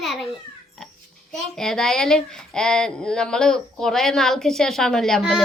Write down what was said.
ഇറങ്ങി. ഏതായാലും നമ്മൾ കുറേ നാൾക്ക് ശേഷമാണല്ലേ അമ്പലം.